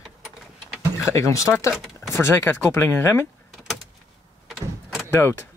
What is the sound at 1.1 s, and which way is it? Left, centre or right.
Speech, left.